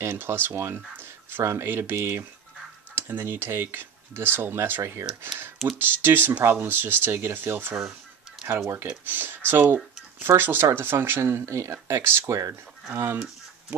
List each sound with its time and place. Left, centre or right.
0.0 s speech: right
12.4 s speech: right
12.9 s speech: right